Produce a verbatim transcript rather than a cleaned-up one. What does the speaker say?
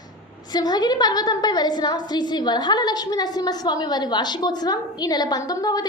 సింహగిరి పర్వతంపై వెలిసిన శ్రీ శ్రీ వరహాల లక్ష్మీ నరసింహస్వామి వారి వార్షికోత్సవం ఈ నెల పంతొమ్మిదవ.